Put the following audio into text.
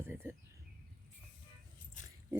இது.